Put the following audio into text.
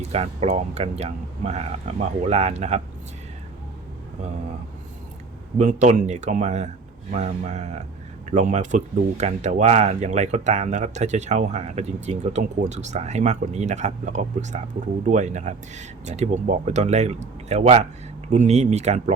การปลอมกันอย่างมโหฬารนะครับ เบื้องต้นเนี่ยก็มา ลองมาฝึกดูกัน แต่ว่าอย่างไรก็ตามนะครับ ถ้าจะเช่าหากันจริง ๆ ก็ต้องควรศึกษาให้มากกว่านี้นะครับ แล้วก็ปรึกษาผู้รู้ด้วยนะครับ อย่างที่ผมบอกไปตอนแรกแล้วว่ารุ่นนี้มีการปลอม